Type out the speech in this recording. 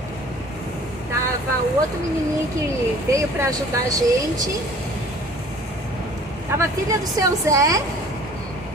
Tava o outro menininho que veio para ajudar a gente. Tava a filha do seu Zé.